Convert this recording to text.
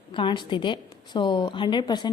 ಕಾಣಿಸ್ತಿದೆ. ಸೊ 100%